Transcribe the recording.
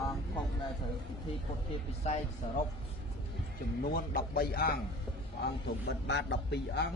អង្គធំដែលត្រូវពិធីពុទ្ធាភិសេកសរុបចំនួន13អង្គ ព្រះអង្គទ្រង់បិណ្ឌបាត12អង្គ។